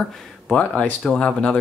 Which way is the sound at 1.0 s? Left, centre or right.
Centre.